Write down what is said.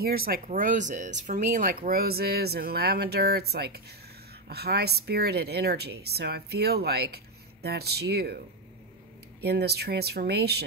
Here's like roses. For me, like roses and lavender, it's like a high-spirited energy. So I feel like that's you in this transformation.